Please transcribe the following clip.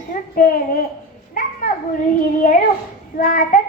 ನಮ್ಮ ಗುರು ಹಿರಿಯರು ಸ್ವಾತಂತ್ರ್ಯ.